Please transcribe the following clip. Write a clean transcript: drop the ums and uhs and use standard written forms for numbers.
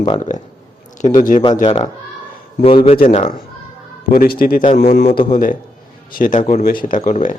বাড়বে। কিন্তু যে বা যারা বলবে যে না, পরিস্থিতি তার মন মতো হলে সেটা করবে সেটা করবে।